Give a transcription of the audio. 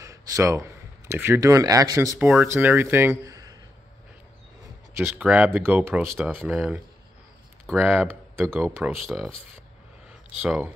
So if you're doing action sports and everything, just grab the GoPro stuff, man. Grab the GoPro stuff. So.